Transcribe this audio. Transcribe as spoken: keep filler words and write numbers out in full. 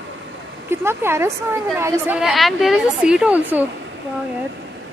कितना प्यारा स्नोमैन बनाया जैसे, and there is a seat also. वाह यार।